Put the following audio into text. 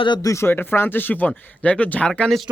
2200। এটা ফ্রান্সের শিফন, যা একটু ঝাড়খানি।